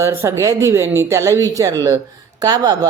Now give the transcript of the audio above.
सगळ्या दिव्यांनी त्याला विचारलं, का बाबा?